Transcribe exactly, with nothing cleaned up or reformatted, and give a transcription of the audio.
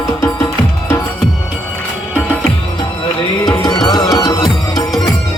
Hare Hare.